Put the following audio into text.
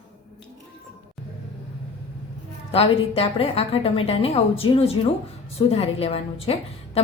તો આવી રીતે આપણે આખા ટમેટાને આવું ઝીણું ઝીણું સુધારી લેવાનું છે.